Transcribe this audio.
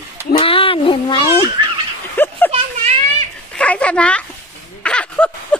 นั่นเห็นไหม ชนะ ใครชนะ